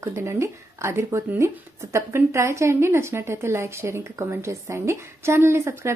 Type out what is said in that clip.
తినండి, అదిరిపోతుంది. సో తప్పకుండా ట్రై చేయండి. నచ్చినట్టయితే లైక్, షేర్ ఇంకా కామెంట్ చేసేయండి. ఛానల్ని సబ్స్క్రైబ్.